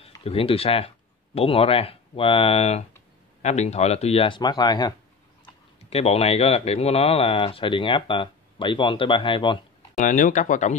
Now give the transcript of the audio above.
Điều khiển từ xa, 4 ngõ ra qua app điện thoại là Tuya Smart Life ha. Cái bộ này có đặc điểm của nó là xài điện áp là 7V tới 32V. Nếu cấp qua cổng.